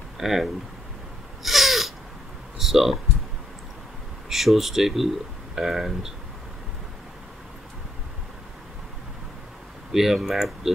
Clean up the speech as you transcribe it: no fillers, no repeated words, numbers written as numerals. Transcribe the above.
And so shows table, and we have mapped the